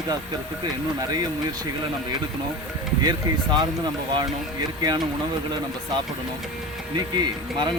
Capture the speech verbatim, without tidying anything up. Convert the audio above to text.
பாதுகாக்கிறதுக்கு இன்னும் நிறைய முயற்சிகளை நம்ம எடுக்கணும். இயற்கை சார்ந்து நம்ம வாழணும். இயற்கையான உணவுகளை நம்ம சாப்பிடணும். இன்னைக்கு மரங்கள்.